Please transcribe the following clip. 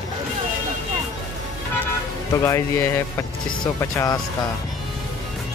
तो गाइस ये है 2550 का।